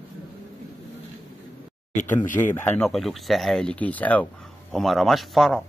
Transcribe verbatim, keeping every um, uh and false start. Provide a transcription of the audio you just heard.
يتم جاي بحال ما دوك الساعة اللي كيسعاو هما راه ما شفاره.